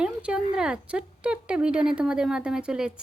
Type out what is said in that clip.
Chandra. ছোট্ট একটা video নিয়ে তোমাদের মাধ্যমে চলে এসেছি।